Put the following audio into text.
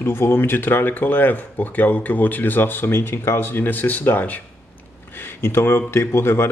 Do volume de tralha que eu levo, porque é algo que eu vou utilizar somente em caso de necessidade. Então eu optei por levar